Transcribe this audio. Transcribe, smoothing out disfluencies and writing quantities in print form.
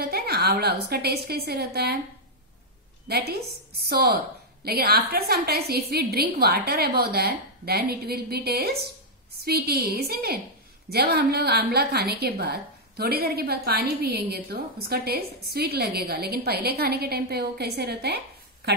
रहता है ना आंवला, उसका टेस्ट कैसे रहता है? That is sour. लेकिन after sometimes if we drink water above that, then it will be taste sweety, isn't it? जब हम लोग आंवला खाने के बाद थोड़ी देर के बाद पानी पियेंगे तो उसका टेस्ट स्वीट लगेगा, लेकिन पहले खाने के टाइम पे वो कैसे रहता है?